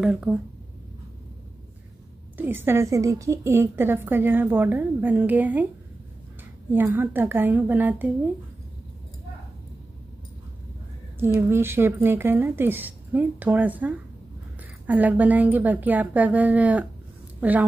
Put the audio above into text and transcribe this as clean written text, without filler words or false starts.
को। तो इस तरह से देखिए एक तरफ का जो है बॉर्डर बन गया है। यहाँ तक आई हूँ बनाते हुए। ये वी शेप नेक है ना, तो इसमें थोड़ा सा अलग बनाएंगे। बाकी आपका अगर राउंड।